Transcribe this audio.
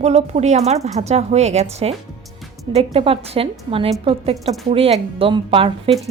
গুলো পুরি আমার ভাজা হয়ে গেছে, দেখতে পাচ্ছেন, মানে প্রত্যেকটা পুরি একদম পারফেক্ট।